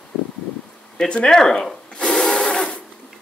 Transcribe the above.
It's an arrow!